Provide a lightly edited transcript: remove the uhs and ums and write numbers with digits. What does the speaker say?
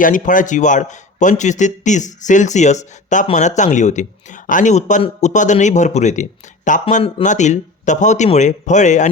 आणि फळाची वाढ 25 ते 30 सेल्सिअस तापमानात चांगली होते आणि उत्पादनही भरपूर येते. तापमानातील तफावतीमुळे फळे आणि.